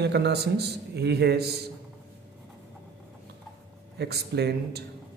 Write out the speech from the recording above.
ڪنداسين. He has explained.